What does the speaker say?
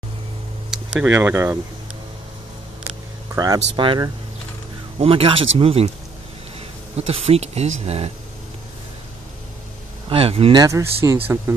I think we have like a crab spider. Oh my gosh, it's moving. What the freak is that? I have never seen something.